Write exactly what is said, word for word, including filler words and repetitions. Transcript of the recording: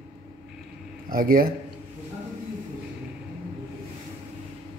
आ गया।